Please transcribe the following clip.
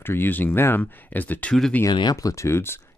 Using them as the 2 to the n amplitudes.